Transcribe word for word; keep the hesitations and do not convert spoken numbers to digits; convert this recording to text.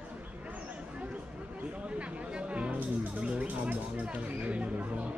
而家咁樣啱玩啊，真係呢個地方。